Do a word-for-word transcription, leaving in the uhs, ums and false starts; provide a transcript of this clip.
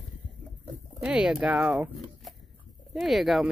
There you go. There you go.